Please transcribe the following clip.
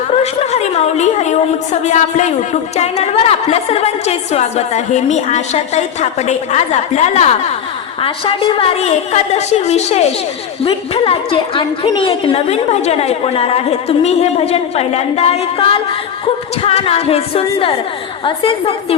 कृष्ण हरिमाऊली हरिओम उत्सव या आपल्या यूट्यूब चॅनलवर आपल्या सर्वांचे स्वागत आहे. मी आशाताई थापडे. आज आपल्याला आषाढी वारी एकादशी विशेष विठ्ठलाचे आणखीन एक नवीन भजन ऐकवणार आहे. तुम्ही हे भजन पहिल्यांदा ऐकाल, खूप छान आहे, सुंदर. असेच भक्ती.